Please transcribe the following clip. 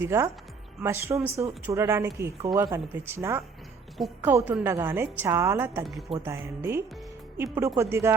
కొద్దిగా మష్రూమ్స్ చూడడానికి ఎక్కువగా కనిపించినా కుక్ అవుతుండగానే చాలా తగ్గిపోతాయండి. ఇప్పుడు కొద్దిగా.